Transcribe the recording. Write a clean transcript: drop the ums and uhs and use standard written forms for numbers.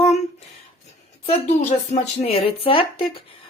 Це дуже смачний рецептик.